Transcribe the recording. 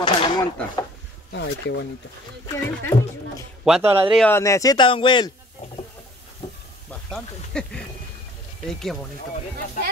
Se le monta. Ay, qué bonito. ¿Cuántos ladrillos necesita, don Will? Bastante. Ey, qué bonito.